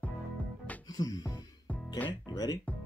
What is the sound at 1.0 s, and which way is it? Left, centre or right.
Music, left.